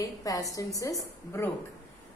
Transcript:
Past tense is broke.